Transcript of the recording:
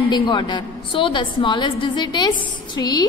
Order. So the smallest digit is 3.